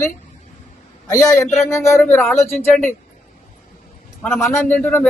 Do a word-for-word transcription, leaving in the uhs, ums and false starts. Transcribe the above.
అయ్యా యంత్రాంగం గారు, మీరు ఆలోచించండి. మనం అన్నం తింటున్నాం.